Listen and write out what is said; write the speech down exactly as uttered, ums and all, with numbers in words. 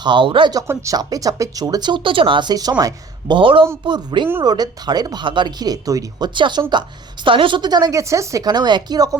হাওড়ায় যখন চাপে চাপে চড়েছে উত্তেজনা, সেই সময় বহরমপুর রিং রোডের ধারের ভাগাড় ঘিরে তৈরি হচ্ছে আশঙ্কা। স্থানীয় সূত্রে জানা গেছে, সেখানেও একই রকম।